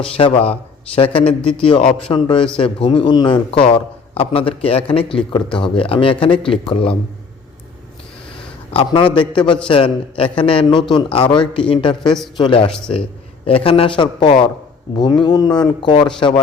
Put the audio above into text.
সেবা, সেখানে দ্বিতীয় অপশন রয়েছে ভূমি উন্নয়ন কর। আপনাদেরকে এখানে ক্লিক করতে হবে। আমি এখানে ক্লিক করলাম। আপনারা দেখতে পাচ্ছেন এখানে নতুন আরও একটি ইন্টারফেস চলে আসছে। এখানে আসার পর ভূমি উন্নয়ন কর সেবা।